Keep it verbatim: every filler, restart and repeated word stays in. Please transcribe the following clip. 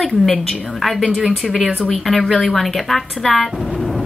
Like mid-June. I've been doing two videos a week and I really want to get back to that.